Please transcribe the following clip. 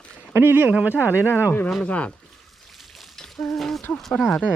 อันนี้เลี้ยงธรรมชาติเลยนะเนาะ เรื่องธรรมชาติ เออโถ่เขาถ่าแต่